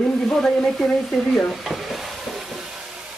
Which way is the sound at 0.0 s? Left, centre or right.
Centre.